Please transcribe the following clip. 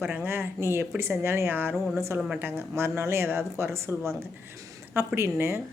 போகிறாங்க, நீ எப்படி செஞ்சாலும் யாரும் ஒன்றும் சொல்ல மாட்டாங்க, மறுநாளும் ஏதாவது குறை சொல்லுவாங்க அப்படின்னு.